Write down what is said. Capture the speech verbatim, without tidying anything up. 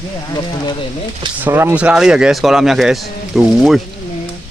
Serem sekali ya guys kolamnya guys. Tuh, wih.